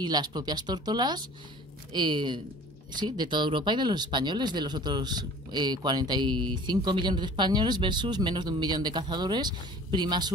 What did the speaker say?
Y las propias tórtolas, sí, de toda Europa y de los españoles, de los otros 45 millones de españoles versus menos de 1 millón de cazadores, prima